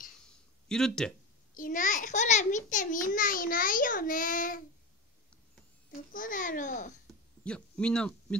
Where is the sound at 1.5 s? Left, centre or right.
Left.